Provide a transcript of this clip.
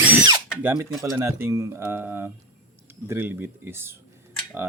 Gamit nga pala nating drill bit is